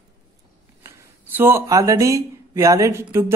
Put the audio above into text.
So we already took the